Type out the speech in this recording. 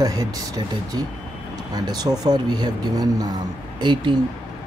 Hedge strategy, and so far we have given 18